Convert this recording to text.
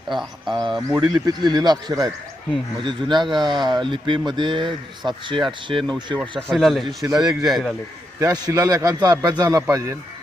मोडी लिपीत लिहिलेलं अक्षर आहेत, म्हणजे जुन्या लिपीमध्ये 700, 800, 900 वर्षाखालचे शिलालेख. जे शिलालेख जे आहेत, शिलालेख. त्या शिलालेखांचा अभ्यास झाला पाहिजे.